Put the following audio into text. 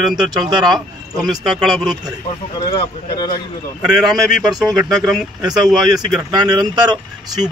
निरंतर चलता रहा तो हम इसका कड़ा विरोध करेंगे। करेरा में भी परसों घटनाक्रम ऐसा हुआ, ऐसी घटना निरंतर।